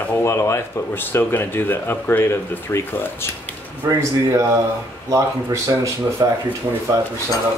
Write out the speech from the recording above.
A whole lot of life, but we're still going to do the upgrade of the 3 clutch. Brings the locking percentage from the factory 25% up.